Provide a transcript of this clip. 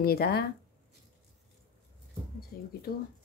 입니다. 자, 여기도.